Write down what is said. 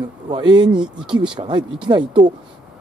は永遠に生きるしかない、生きないと。